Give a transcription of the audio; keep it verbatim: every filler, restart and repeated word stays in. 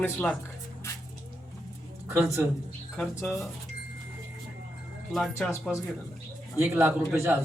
एकोणीस लाख. खर्च? खर्च लाखच्या आसपास गेलेला आहे. एक लाख रुपयाच्या.